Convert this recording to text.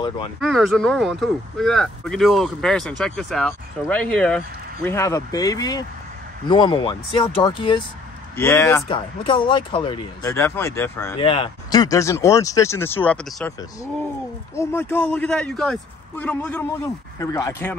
One. There's a normal one too. Look at that. We can do a little comparison. Check this out. So right here, we have a baby normal one. See how dark he is? Yeah. Look at this guy. Look how light colored he is. They're definitely different. Yeah. Dude, there's an orange fish in the sewer up at the surface. Oh my God, look at that, you guys. Look at him, look at him, look at him. Here we go. I can't.